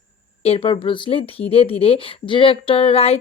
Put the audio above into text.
এরপর ব্রুসলি ধীরে ধীরে ডিরেক্টর,